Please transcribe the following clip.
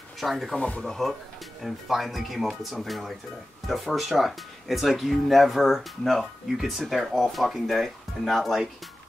Trying to come up with a hook and finally came up with something I like today. The first try. It's like you never know. You could sit there all fucking day and not like.